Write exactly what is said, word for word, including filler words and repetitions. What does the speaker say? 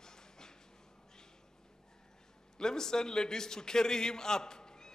Let me send ladies to carry him up.